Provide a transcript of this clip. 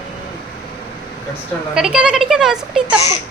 கடிக்காத கடிக்காத வசுக்குட்டி, தப்பு.